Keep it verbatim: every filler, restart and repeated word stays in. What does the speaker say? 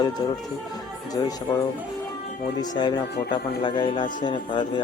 જરૂરથી જોઈ શકો છો. મોદી સાહેબના ફોટા પણ લગાવેલા છે અને ભરતભાઈ.